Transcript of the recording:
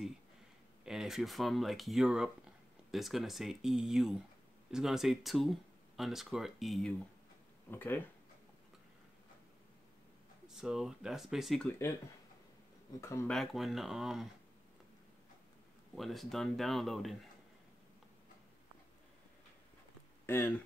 And if you're from like Europe, it's gonna say EU. It's gonna say 2_EU. Okay. So that's basically it. We'll come back when it's done downloading. And